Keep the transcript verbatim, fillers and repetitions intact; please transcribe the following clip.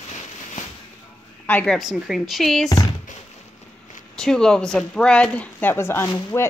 I grabbed some cream cheese, two loaves of bread that was on W I